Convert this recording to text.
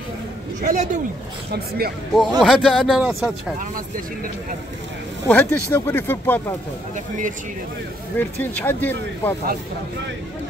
شحال هذا ولد؟ 500. وهذا اناناسات شحال؟ اناناس 30 درهم حد. وهذا شنو قولي في البطاطا؟ هذا في 200. 200. شحال دير البطاطا؟